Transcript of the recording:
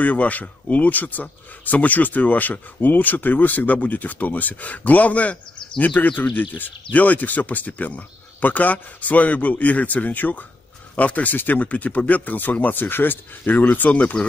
Ваше улучшится, самочувствие ваше улучшится, и вы всегда будете в тонусе. Главное, не перетрудитесь, делайте все постепенно. Пока с вами был Игорь Целенчук, автор системы «Пяти побед», трансформации 6 и революционной программы.